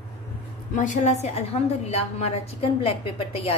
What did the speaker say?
माशाल्लाह से अल्हम्दुलिल्लाह हमारा chicken black pepper तैयार।